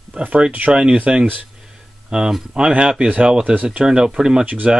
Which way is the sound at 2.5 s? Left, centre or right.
Right.